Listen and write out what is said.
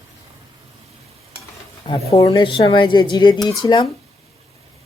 আর ফোড়নের সময় যে জিরে দিয়েছিলাম।